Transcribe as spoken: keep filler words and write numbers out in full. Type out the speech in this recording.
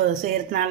செய்கிறதுனால.